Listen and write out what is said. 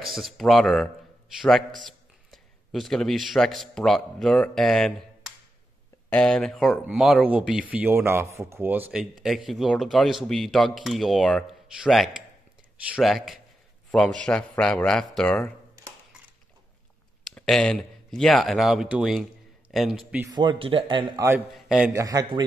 Brother, Shrek's, who's gonna be Shrek's brother, and her mother will be Fiona, of course, and the Guardians will be Donkey or Shrek from Shrek Forever After. And yeah, and I'll be doing, and before I do that, and I had great.